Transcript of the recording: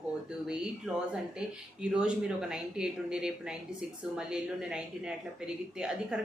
Weight loss అంటే ఈరోజు మీరు ఒక 98 ఉండి రేపు 96, మళ్ళీ ఎల్లుండి 99 అట్లా పెరిగితే అది కరెక్ట్.